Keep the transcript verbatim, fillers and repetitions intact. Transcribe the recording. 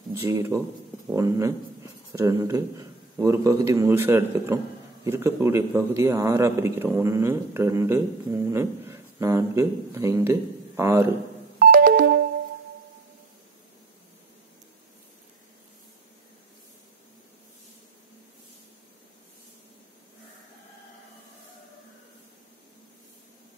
Zero ஒன்று ரெண்டு, ஒரு பகுதி முழுசாக எடுத்துக்கிறோம். இருக்கக்கூடிய பகுதியை ஆறாக பிரிக்கிறோம். ஒன்று ரெண்டு மூணு நான்கு ஐந்து ஆறு.